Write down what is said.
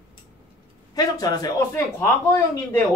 해석 잘하세요. 선생님 과거형인데.